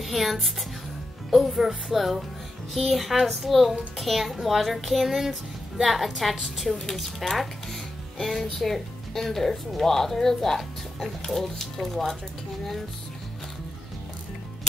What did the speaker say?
Enhanced Overflow. He has little water cannons that attach to his back, and there's water that holds the water cannons.